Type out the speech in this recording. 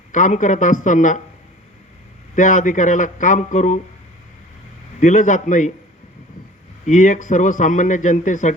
काम करत असताना त्या अधिकाऱ्याला काम करू दिलं जात नाही. ही एक सर्वसामान्य जनतेसाठी.